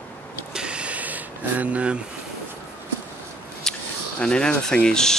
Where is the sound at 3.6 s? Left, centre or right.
Centre.